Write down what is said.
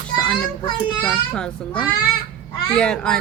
İşte anne baba çocuklar tarzında. Diğer.